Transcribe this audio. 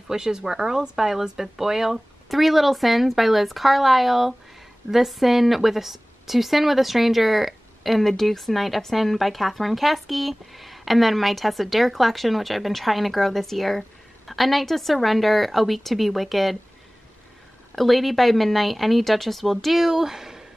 If Wishes Were Earls by Elizabeth Boyle, Three Little Sins by Liz Carlile, To Sin with a Stranger and the Duke's Night of Sin by Catherine Kasky, and then my Tessa Dare collection, which I've been trying to grow this year. A Night to Surrender, A Week to Be Wicked, A Lady by Midnight, Any Duchess Will Do,